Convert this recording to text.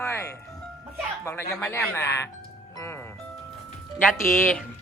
ย บอกเลยอย่ามาแนมนะ อย่าตี